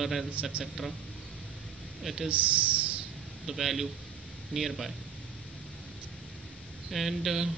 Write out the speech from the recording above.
Tolerance, etc. It is the value nearby. And